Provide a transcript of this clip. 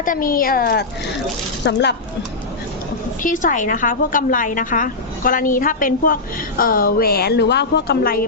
จะมี สำหรับ ที่ใส่นะคะ พวกกำไลนะคะ กรณีถ้าเป็นพวก แหวนหรือว่าพวกกำไล